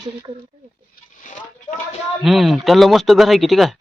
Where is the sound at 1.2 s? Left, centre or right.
Left.